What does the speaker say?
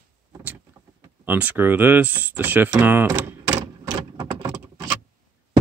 Unscrew this, the shift knob.